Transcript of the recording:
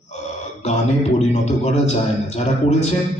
গানে পরিণত করা যায় না। যারা করেছেন।